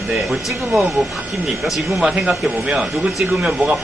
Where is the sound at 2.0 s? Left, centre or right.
Centre.